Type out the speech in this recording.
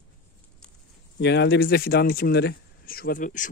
Genelde bizde fidan dikimleri Şubat